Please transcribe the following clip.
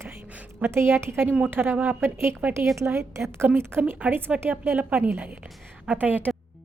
आहे. आता या ठिकाणी मोठा रवा आपण 1 वाटी घेतला आहे, त्यात कमीत कमी 2.5 वाटी आपल्याला पाणी लागेल. आता याच्यात.